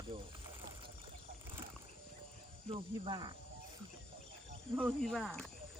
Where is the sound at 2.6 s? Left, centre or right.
Centre.